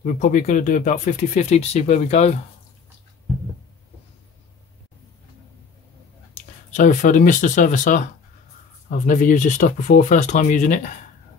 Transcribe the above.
We're probably going to do about 50-50 to see where we go. So for the Mr. Surfacer, I've never used this stuff before, first time using it.